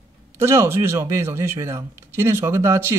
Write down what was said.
大家好，我是阅史网编辑总监学良，今天所要跟大家介